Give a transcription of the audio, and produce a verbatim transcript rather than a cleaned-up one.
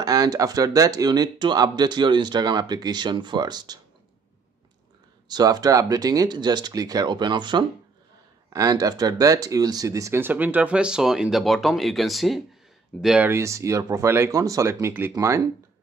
And after that you need to update your Instagram application first. So after updating it, just click here open option, and after that you will see this kind of interface. So in the bottom you can see there is your profile icon. So let me click mine.